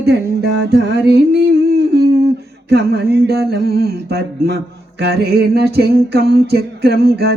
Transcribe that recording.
దండధారిణీం కమండలం పద్మ కరేణ శంఖం చక్రం.